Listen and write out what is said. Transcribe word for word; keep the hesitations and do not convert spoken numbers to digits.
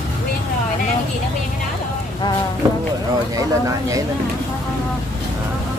Quen rồi, nó ăn cái gì nó quen cái đó thôi. À, Rồi nhảy lên rồi, nhảy lên.